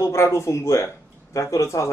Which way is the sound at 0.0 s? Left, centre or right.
Left.